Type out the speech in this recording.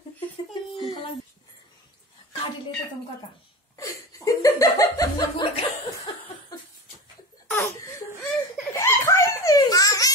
काटी लेते तुम काका।